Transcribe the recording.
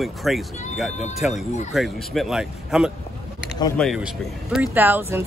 Went crazy. I'm telling you, we went crazy. We spent like, how much money did we spend? 3,000.